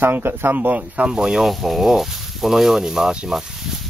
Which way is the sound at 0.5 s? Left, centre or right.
Right.